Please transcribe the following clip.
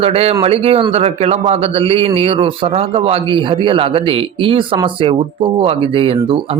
ಮಳಿಗೆಯೊಂದರ ಕೆಳಭಾಗದಲ್ಲಿ ನೀರು ಸರಾಗವಾಗಿ ಹರಿಯಲಾಗದೆ ಈ ಸಮಸ್ಯೆ ಉದ್ಭವವಾಗಿದೆ ಎಂದು.